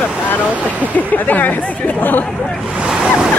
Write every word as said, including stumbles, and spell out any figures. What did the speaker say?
I don't think. I think I was too long.